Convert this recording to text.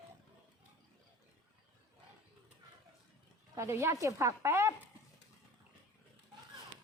ค่ะเดี๋ยวย่าเก็บผักแป๊บ